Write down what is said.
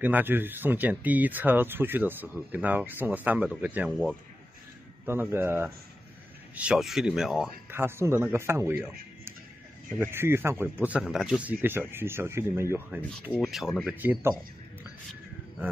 跟他去送件，第一车出去的时候，跟他送了300多个件，我到那个小区里面哦，他送的那个范围哦，那个区域范围不是很大，就是一个小区，小区里面有很多条那个街道。